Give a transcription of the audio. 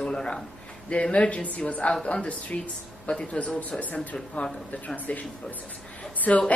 All around. The emergency was out on the streets, but it was also a central part of the translation process. So.